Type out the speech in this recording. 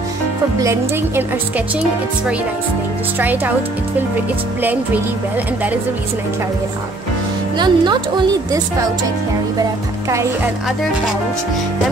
For blending in our sketching, it's very nice thing. Just try it out. It's blend really well, and that is the reason I carry it up. Now, not only this pouch I carry, but I carry another pouch. I'm